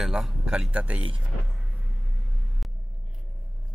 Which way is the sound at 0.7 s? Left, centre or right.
Right.